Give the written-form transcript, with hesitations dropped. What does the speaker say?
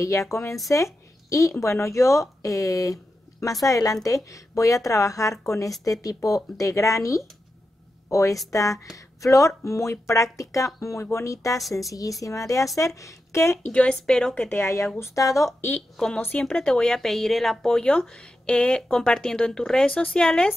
Ya comencé y bueno, yo más adelante voy a trabajar con este tipo de granny o esta flor muy práctica, muy bonita, sencillísima de hacer, que yo espero que te haya gustado y como siempre te voy a pedir el apoyo compartiendo en tus redes sociales.